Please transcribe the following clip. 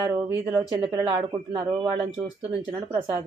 వీధిలో చిన్నపిల్లలు ఆడుకుంటున్నారు. వాళ్ళని చూస్తూ నుంచున్నాడు ప్రసాద్.